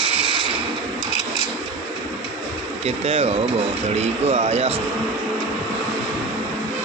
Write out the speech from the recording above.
कितने गो भोसड़ी को आजा।